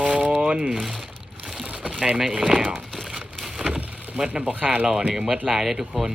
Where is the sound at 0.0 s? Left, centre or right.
Right.